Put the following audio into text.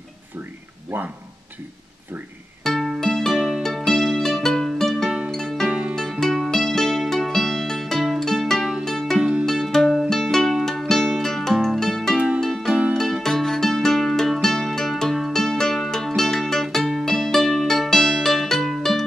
3, 1, 2, 3.